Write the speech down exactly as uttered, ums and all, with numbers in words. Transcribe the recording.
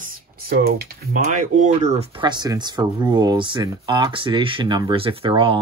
So my order of precedence for rules and oxidation numbers, if they're all